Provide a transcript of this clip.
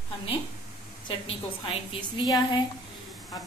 हमने चटनी को fine piece लिया है। अब।